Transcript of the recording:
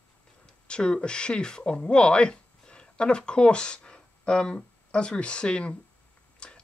to a sheaf on Y, and of course, as we've seen,